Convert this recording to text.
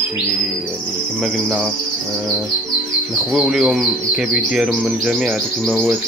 يعني كما قلنا نخويو لهم الكبد ديالهم من جميع هذوك المواد.